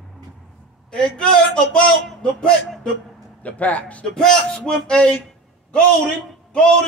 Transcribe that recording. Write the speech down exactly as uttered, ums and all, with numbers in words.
And gird about the pe- the, The paps. The paps with a golden, golden.